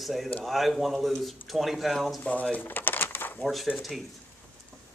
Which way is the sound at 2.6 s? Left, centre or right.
Left.